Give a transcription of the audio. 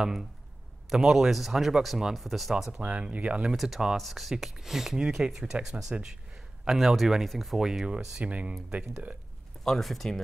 The model is it's $100 a month for the starter plan. You get unlimited tasks. You communicate through text message, and they'll do anything for you, assuming they can do it. Under 15 minutes.